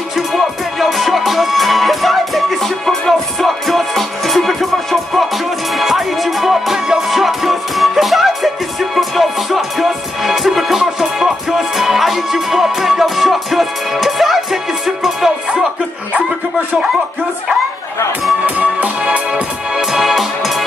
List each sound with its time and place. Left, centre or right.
0.1 s music: centre
5.7 s music: centre
18.9 s music: right
19.7 s music: centre